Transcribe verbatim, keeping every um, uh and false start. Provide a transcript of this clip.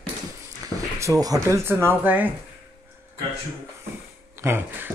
So हॉटेलचं नाव काय आहे? हां.